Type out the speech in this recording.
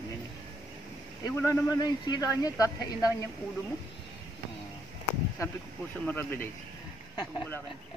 Eh wala naman na yung sira niya, tathain lang niyang ulo mo. Sabi ko po sa Mariveles, pag wala kayong